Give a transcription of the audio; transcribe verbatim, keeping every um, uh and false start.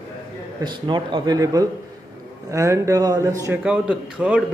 It's not available. And uh, let's check out the third.